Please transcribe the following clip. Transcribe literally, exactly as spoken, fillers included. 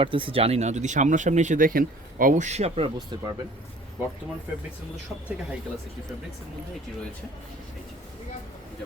পারতেছি জানি না, যদি সামনাসামনি এসে দেখেন অবশ্যই আপনারা বুঝতে পারবেন। বর্তমান ফেব্রিক্সের মধ্যে সব থেকে হাই ক্লাস একটি ফেব্রিক্সের মধ্যে এটি রয়েছে। এই যে।